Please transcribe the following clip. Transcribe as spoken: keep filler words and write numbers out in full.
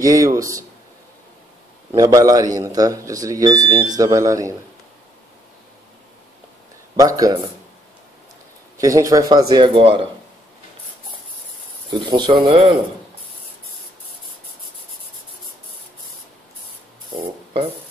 Os minha bailarina, tá? Desliguei os links da bailarina. Bacana. O que a gente vai fazer agora? Tudo funcionando. Opa.